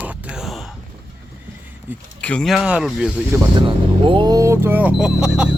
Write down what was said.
어때요? 이 경량화를 위해서 이래 만들어놨는데, 오, 좋아요.